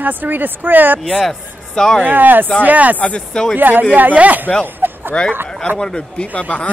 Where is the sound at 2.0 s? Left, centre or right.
Right.